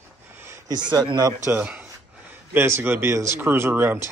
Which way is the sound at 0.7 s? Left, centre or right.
Right.